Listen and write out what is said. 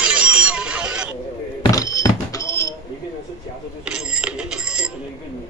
然后呢，里面呢是夹着，就是用茄子做成了一个。